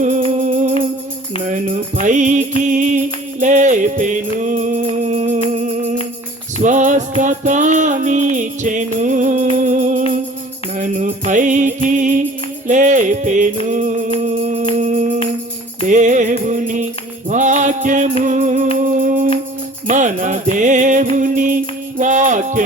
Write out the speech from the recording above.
నన్ను పైకి లేపెను, స్వస్థత నీచెను, నన్ను పైకి లేపెను. దేవుని వాక్యము, మన దేవుని వాక్యము.